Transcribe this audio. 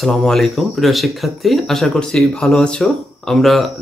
আসসালামু আলাইকুম প্রিয় শিক্ষার্থী, আশা করছি ভালো আছো। আমরা